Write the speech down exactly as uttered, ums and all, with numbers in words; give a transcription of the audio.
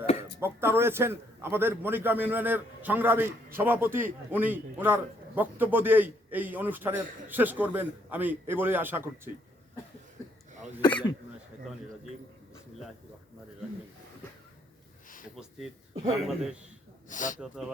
বক্তা রয়েছেন আমাদের মণিগ্রাম ইউনিয়নের সংগ্রামী সভাপতি, উনি ওনার বক্তব্য দিয়েই এই অনুষ্ঠানের শেষ করবেন, আমি এ বলেই আশা করছি। উপস্থিত বাংলাদেশ জাতীয়তাবাদী।